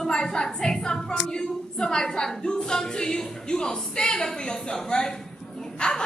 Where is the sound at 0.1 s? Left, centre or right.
Centre.